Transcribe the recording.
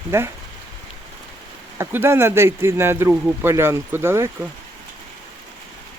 Да? А куди треба йти на другу полянку? Далеко?